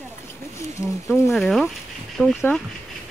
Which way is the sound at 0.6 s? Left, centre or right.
Left.